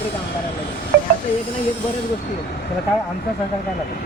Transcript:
काम करायला लागेल. आणि असं एक नाही, एक बऱ्याच गोष्टी आहेत. त्याला काय आमचा सहकार काय लागेल?